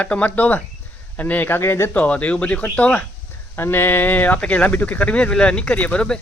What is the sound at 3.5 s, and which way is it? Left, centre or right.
Speech, left.